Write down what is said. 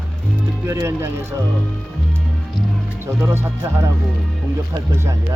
특별위원장에서 저더러 사퇴하라고 공격할 것이 아니라.